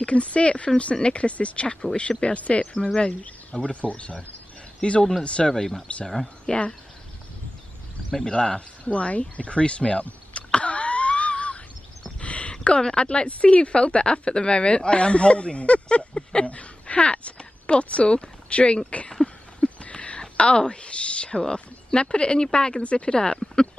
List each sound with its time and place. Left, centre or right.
0.0 s speech: left
5.5 s speech: centre
6.4 s speech: left
8.3 s speech: left
8.8 s speech: left
10.5 s a sound: left
12.6 s speech: left
19.2 s a sound: left
22.0 s speech: left
23.1 s speech: centre